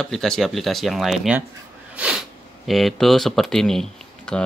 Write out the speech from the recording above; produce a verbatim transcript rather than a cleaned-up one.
Aplikasi-aplikasi yang lainnya yaitu seperti ini.